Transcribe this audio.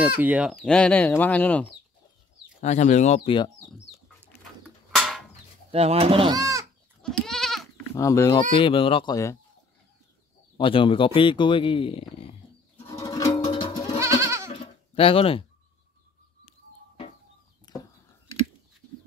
Piye? Ya, ini mangan ngono. Nah, sambil ngopi ya. Ya, mangan ngono. Ambil ngopi, ambil ngerokok ya. Aja ngombe kopi kowe iki. Ya kono.